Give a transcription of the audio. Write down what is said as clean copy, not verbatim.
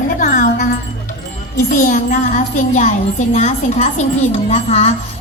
เทศลาวนะคะ อีเสียงนะคะเสียงใหญ่เสียงน้าเสียงค้าเสียงถิ่นนะคะ